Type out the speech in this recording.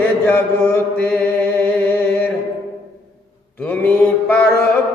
জগতের, তুমি পারো।